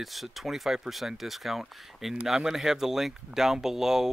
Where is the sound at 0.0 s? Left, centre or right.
Centre.